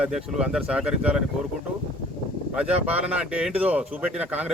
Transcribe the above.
అధ్యక్షులు అందరు సహకరించాలని కోరుకుంటూ, ప్రజాపాలన అంటే ఏంటిదో చూపెట్టిన కాంగ్రెస్.